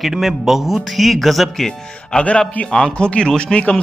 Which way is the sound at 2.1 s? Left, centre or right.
Left.